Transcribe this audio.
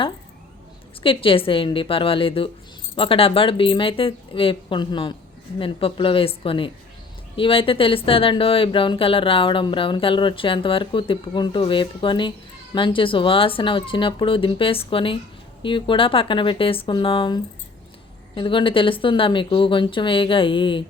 Skip చేసేయండి, పర్వాలేదు. ఒక డబ్బాడు బియ్యం అయితే వేపుకుంటున్నాం మినపప్పులో వేసుకొని. ఇవైతే తెలుస్తుందండో ఈ బ్రౌన్ కలర్ రావడం. బ్రౌన్ కలర్ వచ్చేంత వరకు తిప్పుకుంటూ వేపుకొని మంచి సువాసన వచ్చినప్పుడు దింపేసుకొని ఇవి కూడా పక్కన పెట్టేసుకుందాం. ఎందుకంటే తెలుస్తుందా మీకు కొంచెం వేగాయి.